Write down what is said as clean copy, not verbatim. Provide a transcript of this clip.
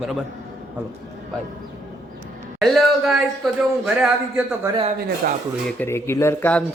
બરાબર? હાલો, by. Hello guys, તો જો હું ઘરે આવી ગયો, તો ઘરે આવીને તો આપણું એક રેગ્યુલર કામ.